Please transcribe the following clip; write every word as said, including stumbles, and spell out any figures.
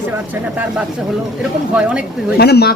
বাচ্চা না, তার বাচ্চা হলো, এরকম হয় অনেক হয়েছে। মানে মা।